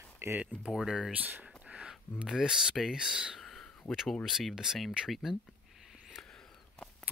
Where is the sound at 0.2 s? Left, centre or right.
Right.